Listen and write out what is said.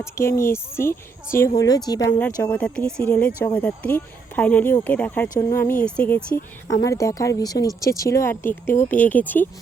আজকে আমি এসেছি, সে হলো জি বাংলার জগদ্ধাত্রী সিরিয়ালের জগদ্ধাত্রী। ফাইনালি ওকে দেখার জন্য আমি এসে গেছি। আমার দেখার ভীষণ ইচ্ছে ছিল আর দেখতেও পেয়ে গেছি।